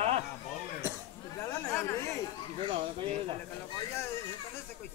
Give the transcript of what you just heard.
जाला ना।